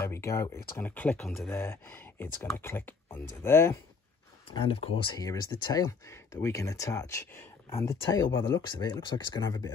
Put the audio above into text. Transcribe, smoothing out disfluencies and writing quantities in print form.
There we go. It's going to click under there. It's going to click under there. And of course, here is the tail that we can attach. And the tail, by the looks of it, it looks like it's going to have a bit